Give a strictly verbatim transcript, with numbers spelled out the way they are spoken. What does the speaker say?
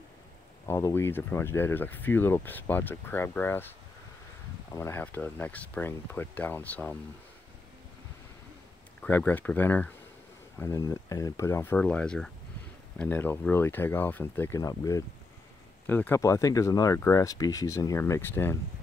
All the weeds are pretty much dead. There's a few little spots of crabgrass. I'm gonna have to next spring put down some crabgrass preventer and then and then put down fertilizer, and it'll really take off and thicken up good. There's a couple, I think there's another grass species in here mixed in.